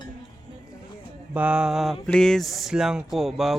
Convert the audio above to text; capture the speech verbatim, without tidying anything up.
Ba, please lang po, ba.